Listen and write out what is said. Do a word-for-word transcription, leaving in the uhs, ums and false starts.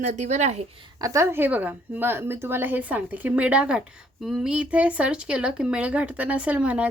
नदीवर आहे. आता हे बघा, म मी तुम्हाला हे सांगते की मेढाघाट, मी इथे सर्च केलं की मेळघाट तर नसेल म्हणा.